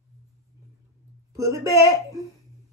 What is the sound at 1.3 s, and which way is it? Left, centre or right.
Speech, centre.